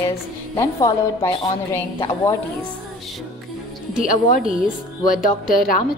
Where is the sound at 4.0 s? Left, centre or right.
Left.